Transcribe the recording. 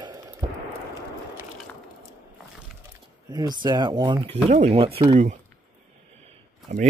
There's that one, because it only went through, I mean,